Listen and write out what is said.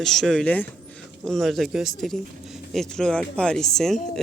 Şöyle onları da göstereyim. Evet, L'Oreal Paris'in.